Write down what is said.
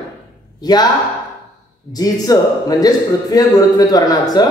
या जीचं म्हणजेच पृथ्वीय गुरुत्वीय त्वरणाचं.